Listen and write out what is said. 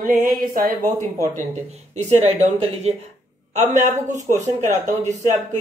हैं, ये सारे बहुत इंपॉर्टेंट है, इसे राइट डाउन कर लीजिए। अब मैं आपको कुछ क्वेश्चन कराता हूं जिससे आपको।